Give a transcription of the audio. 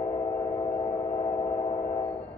(no speech)